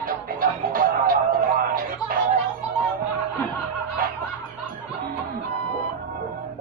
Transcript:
Din ng buwan, mga buwan.